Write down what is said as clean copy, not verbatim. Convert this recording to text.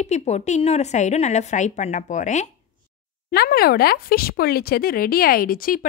திருப்பி போட்டு இன்னொரு சைடும் நல்லா ஃப்ரை பண்ண போகிறேன். நம்மளோட ஃபிஷ் பொள்ளிச்சது ரெடி ஆயிடுச்சு. இப்போ